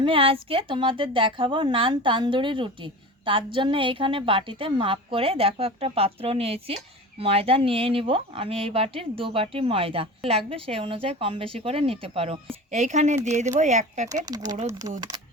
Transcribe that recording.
আমি আজকে তোমাদের দেখাবো নান তান্দুরি রুটি। তার জন্য এইখানে বাটিতে মাপ করে দেখো একটা পাত্র নিয়েছি, ময়দা নিয়ে নিব। আমি এই বাটির 2 বাটি ময়দা লাগবে, সেই অনুযায়ী কম বেশি করে নিতে পারো। এইখানে দিয়ে দেবো 1 প্যাকেট গুঁড়ো দুধ।